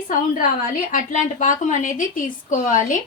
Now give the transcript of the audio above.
Sound రావాలి, అట్లాంటి పాకం అనేది తీసుకోవాలి.